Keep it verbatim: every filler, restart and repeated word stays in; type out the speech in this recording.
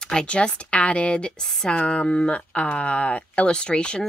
I just added some uh, illustrations.